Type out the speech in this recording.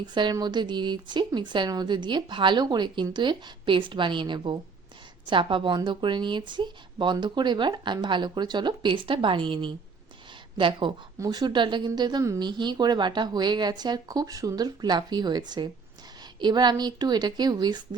মিক্সারের মধ্যে দিয়ে দিচ্ছি। মিক্সারের মধ্যে দিয়ে ভালো করে কিন্তু এর পেস্ট বানিয়ে নেব। চাপা বন্ধ করে নিয়েছি। বন্ধ করে এবার আমি ভালো করে চলো পেস্টটা বানিয়ে নিই। দেখো মুসুর ডালটা কিন্তু একদম মিহি করে বাটা হয়ে গেছে আর খুব সুন্দর ফ্লাফি হয়েছে। এবার আমি একটু এটাকে হুইস্ক।